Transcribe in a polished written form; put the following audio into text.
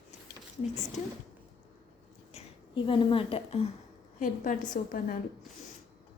Next ఇవన్నమాట head part సోపానాలు.